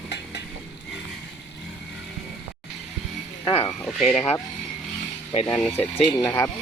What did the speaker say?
อ้าวโอเคนะครับ เป็นอันเสร็จสิ้นนะครับ